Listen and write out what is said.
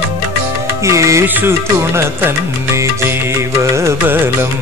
യേശു തുണ തന്നെ ജീവബലം.